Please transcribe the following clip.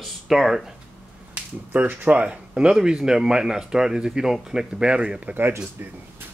Start first try. Another reason that it might not start is if you don't connect the battery up like I just did.